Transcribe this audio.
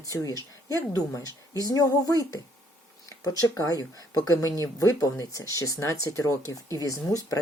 Працюєш. Як думаєш, із нього вийти? Почекаю, поки мені виповниться 16 років, і візьмусь.